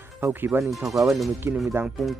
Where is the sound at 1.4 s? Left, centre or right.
Right.